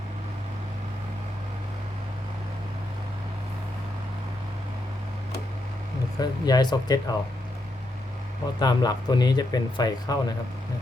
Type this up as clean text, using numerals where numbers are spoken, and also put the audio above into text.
ก็ย้ายซ็อกเก็ตเอา เพราะตามหลักตัวนี้จะเป็นไฟเข้านะครับ